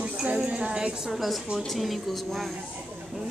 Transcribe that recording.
7x plus 14 equals y.